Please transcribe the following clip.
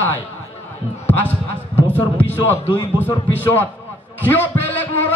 5 বছৰ পিছত, 2 বছৰ পিছত কিয় বেলেগ ল'ৰা?